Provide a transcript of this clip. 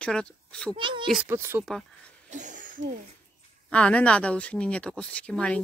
Вчора суп, из-под супа. А, не надо лучше, не, то косточки маленькие.